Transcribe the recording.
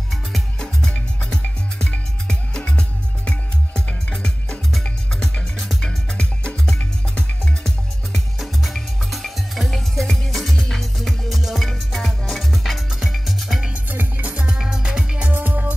Wangithembisa izulu lomhlaba, wangithembisa konke.